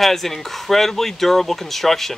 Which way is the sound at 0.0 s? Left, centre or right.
Centre.